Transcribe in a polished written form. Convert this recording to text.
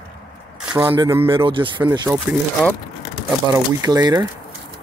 Front in the middle just finished opening up about a week later.